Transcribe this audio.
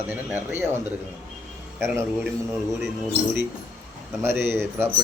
பார்த்தீங்கன்னா நிறைய வந்திருக்குங்க. 200 கோடி, 300 கோடி, 100 கோடி இந்த மாதிரி ப்ராப்பர்ட்டி.